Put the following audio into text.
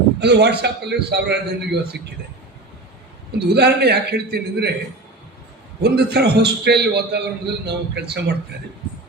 ಅದು ವಾಟ್ಸಾಪಲ್ಲಿ ಸಾವಿರಾರು ಜನರಿಗೆ ಇವತ್ತು ಸಿಕ್ಕಿದೆ. ಒಂದು ಉದಾಹರಣೆ ಯಾಕೆ ಹೇಳ್ತೀನಿ ಅಂದರೆ, ಒಂದು ಥರ ಹಾಸ್ಟೆಲ್ ವಾತಾವರಣದಲ್ಲಿ ನಾವು ಕೆಲಸ ಮಾಡ್ತಾ ಇದ್ದೀವಿ.